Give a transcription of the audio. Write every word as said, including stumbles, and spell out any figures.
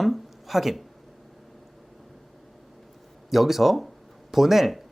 확인. 여기서 보낼.